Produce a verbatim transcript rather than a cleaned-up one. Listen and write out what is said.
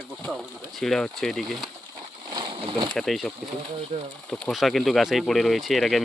ছিঁড়া হচ্ছে এদিকে, একদম খেতেই সব কিছু। তো খোসা কিন্তু গাছেই পড়ে রয়েছে। এর আগে আমি।